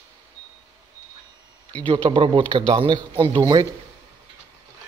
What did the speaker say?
Идет обработка данных, он думает.